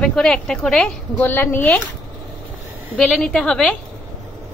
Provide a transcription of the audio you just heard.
করে একটা করে গোল্লা নিয়ে বেলে নিতে হবে।